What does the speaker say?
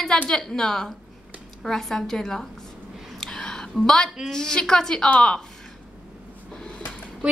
Have dread, no. Ras have dreadlocks. But she cut it off. We